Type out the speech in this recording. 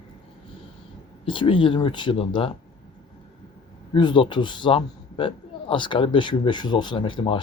2023 yılında %30 zam ve asgari 5500 olsun emekli maaşı.